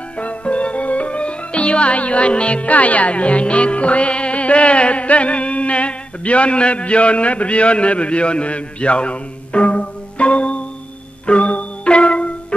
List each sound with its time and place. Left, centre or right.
0.2 s music: left